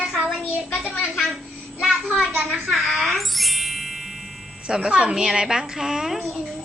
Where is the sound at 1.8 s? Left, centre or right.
Centre.